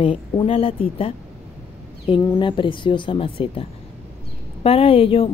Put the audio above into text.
Una latita en una preciosa maceta. Para ello